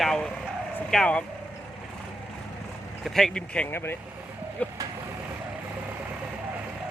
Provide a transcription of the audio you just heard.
ยาว49ครับ กระแทกดินแข็งครับวันนี้